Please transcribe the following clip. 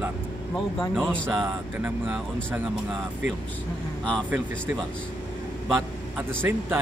Mao gani. No, sa kanang mga unsa nga mga films, film festivals. But at the same time